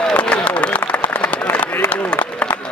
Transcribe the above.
Great goal.